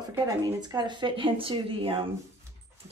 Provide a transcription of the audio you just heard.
Forget, I mean, it's got to fit into the